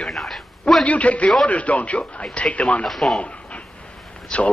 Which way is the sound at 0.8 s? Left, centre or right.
Left.